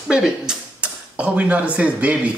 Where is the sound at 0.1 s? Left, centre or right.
Centre.